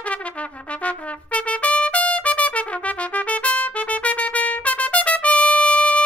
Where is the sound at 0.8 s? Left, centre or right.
Left.